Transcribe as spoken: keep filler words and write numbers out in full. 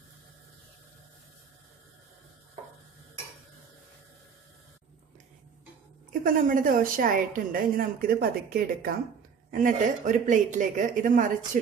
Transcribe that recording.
ഇപ്പം നമ്മുടെ ദോശ ആയിട്ടുണ്ട്. ഇനി നമുക്കിത് പതുക്കെ എടുക്കാം. എന്നിട്ട് ഒരു പ്ലേറ്റിലേക്ക് ഇത് മറിച്ചിടാം.